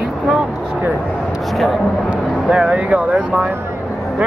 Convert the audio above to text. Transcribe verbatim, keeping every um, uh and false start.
No, just kidding. Just kidding. There, there you go. There's mine.